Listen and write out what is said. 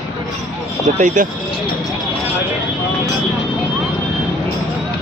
Jata ita.